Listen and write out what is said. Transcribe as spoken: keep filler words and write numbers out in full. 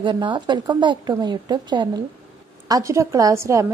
Jagannath, welcome back to my YouTube channel. ଆଜିର କ୍ଲାସ୍ରେ ଆମେ।